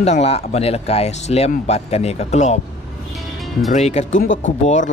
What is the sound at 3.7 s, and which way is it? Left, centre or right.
Speech, left.